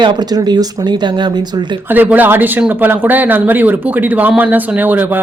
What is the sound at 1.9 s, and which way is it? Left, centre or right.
Speech, right.